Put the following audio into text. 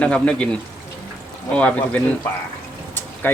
นะครับน่ากิน เพราะว่าเป็น ป่า